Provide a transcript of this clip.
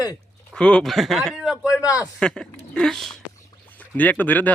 খুব। কই মাছ। দিয়ে একটু ধীরে।